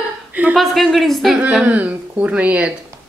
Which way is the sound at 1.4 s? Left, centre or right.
Centre.